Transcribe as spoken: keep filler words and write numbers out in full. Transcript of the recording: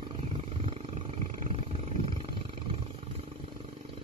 (no speech)